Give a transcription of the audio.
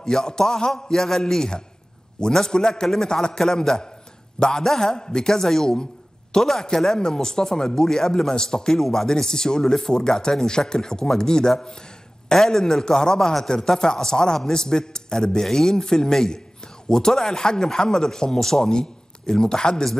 يقطعها يغليها، والناس كلها اتكلمت على الكلام ده. بعدها بكذا يوم طلع كلام من مصطفى مدبولي قبل ما يستقيل، وبعدين السيسي يقول له لف وارجع تاني وشكل حكومة جديدة، قال ان الكهرباء هترتفع اسعارها بنسبة 40%. وطلع الحاج محمد الحمصاني المتحدث.